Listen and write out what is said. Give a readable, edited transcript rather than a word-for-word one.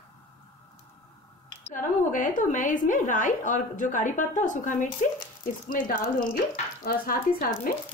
गर्म हो गए तो मैं इसमें राई और जो करी पत्ता और सूखा मिर्ची इसमें डाल दूंगी और साथ ही साथ में।